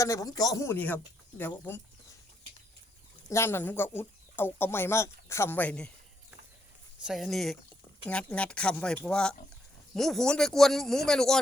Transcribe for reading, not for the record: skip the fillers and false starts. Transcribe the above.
ตอนนี้ผมเจาะหูนี่ครับ เดี๋ยวผม ยามนั้นผมก็อุดเอาไม้มาค้ำไว้นี่ ใส่อันนี้ งัดค้ำไว้ เพราะว่า หมูผูนไปกวนหมูแม่ลูกอ่อน